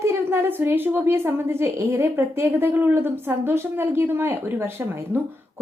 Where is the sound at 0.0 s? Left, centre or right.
Right.